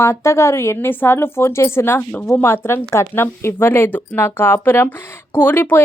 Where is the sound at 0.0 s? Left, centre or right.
Left.